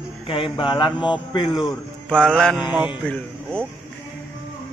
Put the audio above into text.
Gawe balan mobil, Lur. Balan mobil. Oh.